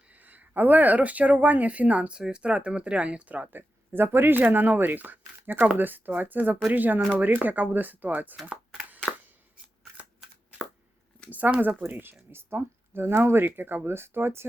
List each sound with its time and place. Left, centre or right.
0.3 s speech: right
2.1 s speech: centre
3.9 s speech: right
11.3 s speech: right
11.8 s speech: right